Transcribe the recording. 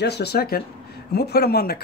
Just a second, and we'll put them on the